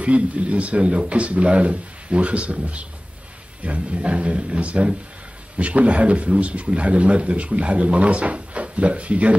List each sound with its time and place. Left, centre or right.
0.0 s speech: right